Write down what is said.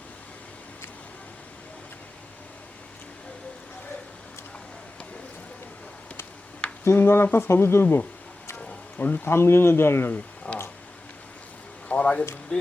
তিনজন একটা ছবি তুলবো, ওটা থাম্বনেলে দেওয়ার লাগে। খাওয়ার আগে তুলবি।